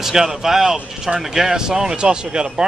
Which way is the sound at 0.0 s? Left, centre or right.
Centre.